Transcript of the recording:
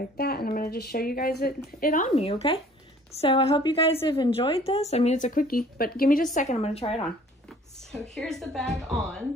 Like that, and I'm gonna just show you guys it on me, okay? So I hope you guys have enjoyed this. I mean, it's a quickie, but give me just a second, I'm gonna try it on. So here's the bag on.